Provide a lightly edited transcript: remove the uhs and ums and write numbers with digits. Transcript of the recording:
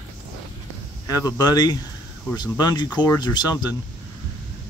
Have a buddy or some bungee cords or something.